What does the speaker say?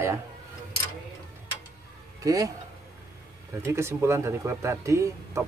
Ya. Oke. Jadi kesimpulan dari klep tadi, top.